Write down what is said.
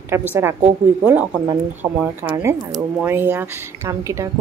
তাৰপিছত আকৌ শুই গ'ল অকণমান সময়ৰ কাৰণে। আৰু মই সেয়া কামকেইটা।